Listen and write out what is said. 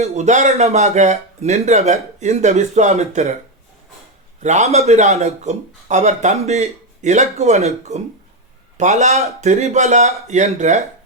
உதாரணமாக நின்றவர் இந்த விஸ்வாமித்திரர். ராமபிரானுக்கும் அவர் தம்பி இலக்குவனுக்கும் பலா திரிபலா என்ற